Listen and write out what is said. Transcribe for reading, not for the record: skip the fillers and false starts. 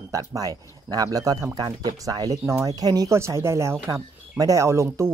ตัดไปนะครับ แล้วก็ทำการเก็บสายเล็กน้อย แค่นี้ก็ใช้ได้แล้วครับ ไม่ได้เอาลงตู้